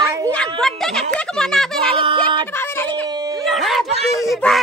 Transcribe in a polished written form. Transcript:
यहाँ बर्थडे के केक मनावे लाली, केक कटवावे लाली।